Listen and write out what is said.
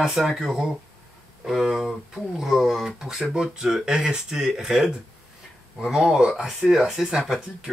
5 € pour ces bottes RST Red. Vraiment assez sympathique.